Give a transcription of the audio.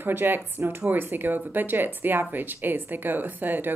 Projects notoriously go over budget. The average is they go a third